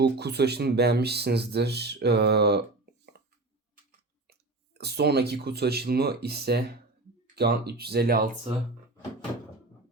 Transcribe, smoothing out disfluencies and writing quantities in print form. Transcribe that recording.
Bu kutu açılımı beğenmişsinizdir. Sonraki kutu açılımı ise GAN 356.